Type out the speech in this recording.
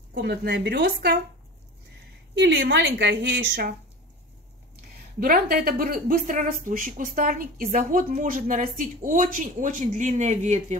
Комнатная березка или маленькая гейша. Дуранта — это быстрорастущий кустарник и за год может нарастить очень-очень длинные ветви.